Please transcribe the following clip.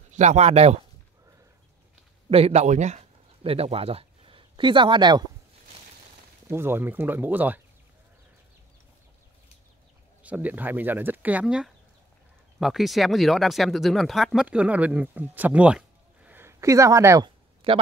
Ra hoa đều. Đây đậu rồi nhá. Đây đậu quả rồi. Khi ra hoa đều. Mũ rồi, mình không đội mũ rồi. Sao điện thoại mình giờ này rất kém nhá. Mà khi xem cái gì đó đang xem tự dưng nó thoát mất cơ, nó sập nguồn. Khi ra hoa đều.